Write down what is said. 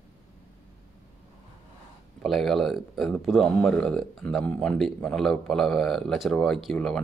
பழைய கால அது புது அம்மர். அது அந்த வண்டி நல்ல பல லட்ச ரூபாய்க்கு உள்ள வண்டி.